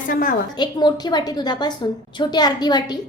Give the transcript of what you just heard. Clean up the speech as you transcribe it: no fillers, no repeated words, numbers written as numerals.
असा मावा एक मोठी वाटी दुधापासून छोटी अर्धी वाटी.